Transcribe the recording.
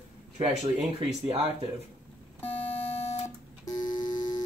To actually increase the octave.